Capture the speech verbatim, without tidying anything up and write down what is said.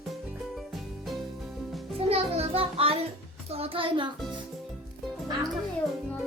Şimdi arkadaşlar abim salatayı.